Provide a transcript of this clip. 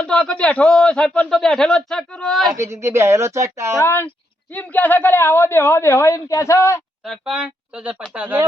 તો આખો બેઠો, સરપંચ તો બેઠેલો જ છે કે રોજ. આખી જિંદગી બેહેલો છે કે તાર. તાન, એમ કે છે કે લે આવો બેહો બેહો એમ કે છે. સરપંચ તો 50,000.